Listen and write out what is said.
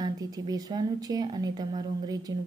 શાંતિથી બેસવાનું છે અને તમારું અંગ્રેજીનું.